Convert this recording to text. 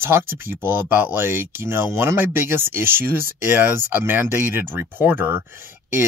Talk to people about, like, you know, one of my biggest issues as a mandated reporter